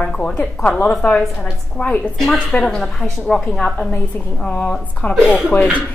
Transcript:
Call. I get quite a lot of those, and it's great. It's much better than the patient rocking up and me thinking, oh, it's kind of awkward.